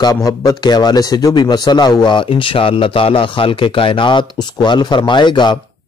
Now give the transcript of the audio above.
मोहब्बत के हवाले से जो भी मसला हुआ इंशाअल्लाह ताला खालिक़ कायनात उसको हल फरमाएगा।